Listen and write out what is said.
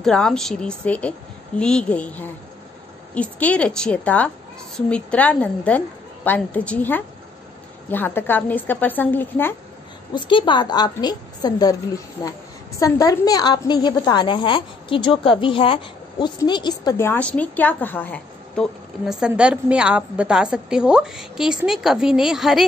ग्राम श्री से ली गई हैं। इसके रचयिता सुमित्रानंदन पंत जी हैं। यहाँ तक आपने इसका प्रसंग लिखना है। उसके बाद आपने संदर्भ लिखना है। संदर्भ में आपने ये बताना है कि जो कवि है उसने इस पद्यांश में क्या कहा है। तो संदर्भ में आप बता सकते हो कि इसमें कवि ने हरे